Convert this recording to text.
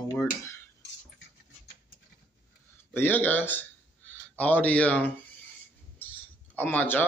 Work. But yeah, guys, all my jobs.